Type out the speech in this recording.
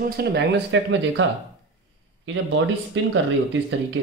Magnus effect में देखा कि जब बॉडी स्पिन कर रही होती है इस तरीके।